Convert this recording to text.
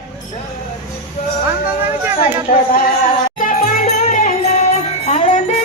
Pandurang Alandi.